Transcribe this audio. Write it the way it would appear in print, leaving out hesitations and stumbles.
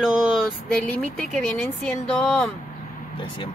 Los del límite que vienen siendo De 100.